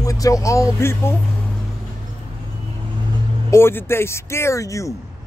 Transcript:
With your own people? Or did they scare you?